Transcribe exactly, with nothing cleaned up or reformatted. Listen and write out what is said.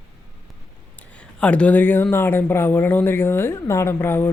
അടുത്ത് വന്നിരിക്കുന്നത് നാടൻ പ്രാവുകളാണ് വന്നിരിക്കുന്നത്. നാടൻ പ്രാവുകൾ.